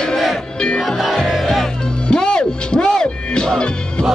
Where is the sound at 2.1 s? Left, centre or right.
Left.